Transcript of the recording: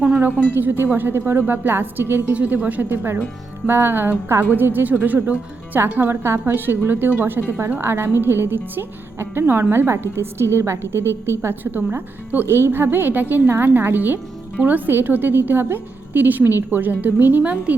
কোনো রকম কিছুতে বসাতে পারো, বা প্লাস্টিকের কিছুতে বসাতে পারো, বা কাগজের যে ছোটো ছোটো চা খাওয়ার কাপ হয় সেগুলোতেও বসাতে পারো। আর আমি ঢেলে দিচ্ছি একটা নর্মাল বাটিতে, স্টিলের বাটিতে, দেখতেই পাচ্ছ তোমরা। তো এইভাবে এটাকে না নাড়িয়ে পুরো সেট হতে দিতে হবে 30 মিনিট পর্যন্ত, মিনিমাম।